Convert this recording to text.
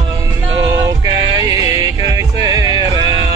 លោកីឃើញសេរា។